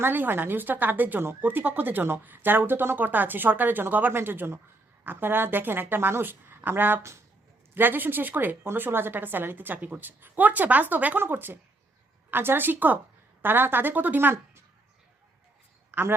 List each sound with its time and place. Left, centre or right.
0.0 s a woman's voice: right
15.9 s a man's voice: right